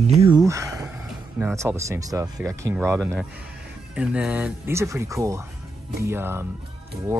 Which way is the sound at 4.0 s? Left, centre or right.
Centre.